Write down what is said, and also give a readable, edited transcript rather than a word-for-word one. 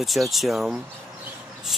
Ceea ce am.